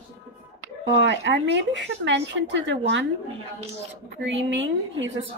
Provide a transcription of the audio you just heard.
But I maybe should mention to the one screaming, he's a